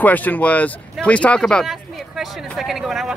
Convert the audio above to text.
Question was, please talk about. You asked me a question a second ago and I walked.